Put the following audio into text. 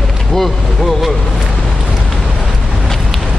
Re. Re, re.